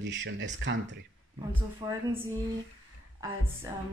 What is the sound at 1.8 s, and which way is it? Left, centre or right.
Music, centre.